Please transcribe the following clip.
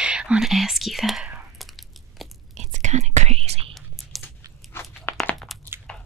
I want to ask you though. It's kind of crazy.